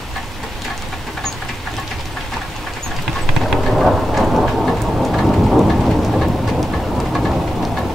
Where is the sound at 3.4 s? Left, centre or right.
Centre.